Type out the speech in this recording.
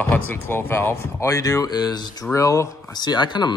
Hudson float valve. All you do is drill. See, I kind of